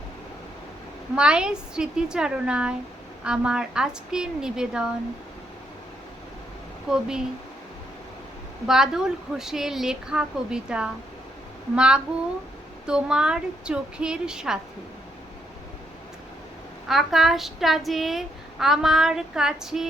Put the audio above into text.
মায়ের স্মৃতিচারণায় আমার আজকের নিবেদন কবি বাদল ঘোষের লেখা কবিতা মাগো তোমার চোখের সাথে। আকাশটা যে আমার কাছে।